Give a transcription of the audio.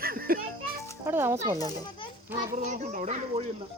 അവിടെ താമസമല്ലോ. ആ, അപ്പുറം താമസമുണ്ട്. അവിടെ ഉണ്ട് കോഴിയെല്ലാം.